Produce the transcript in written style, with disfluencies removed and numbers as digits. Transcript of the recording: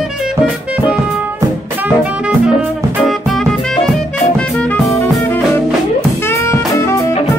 (no speech)